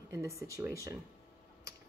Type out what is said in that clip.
in this situation.